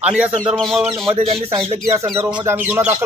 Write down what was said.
आणि या संदर्भामध्ये त्यांनी सांगितलं की या संदर्भामध्ये आम्ही गुन्हा दाखल.